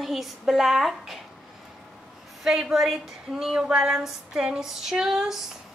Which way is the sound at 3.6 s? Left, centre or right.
Centre.